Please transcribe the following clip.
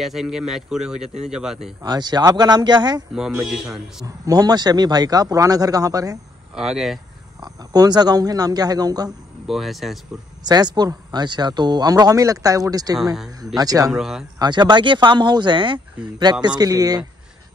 जैसे इनके मैच पूरे हो जाते हैं जब आते हैं। अच्छा, आपका नाम क्या है? मोहम्मद जिशान। मोहम्मद शमी भाई का पुराना घर कहाँ पर है? आ गए। कौन सा गांव है, नाम क्या है गांव का? वो है सैंसपुर। सैंसपुर, अच्छा, तो अमरोहा में लगता है वो डिस्ट्रिक्ट में। अच्छा अमरोहा। अच्छा, बाकी ये फार्म हाउस है प्रैक्टिस के लिए।